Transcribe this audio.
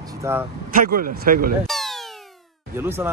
其他。太贵了，太贵了。耶路撒冷。